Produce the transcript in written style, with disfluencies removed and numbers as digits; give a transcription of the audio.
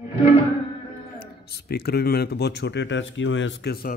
Speaker भी मैंने तो बहुत छोटे अटैच किए हुए हैं इसके साथ।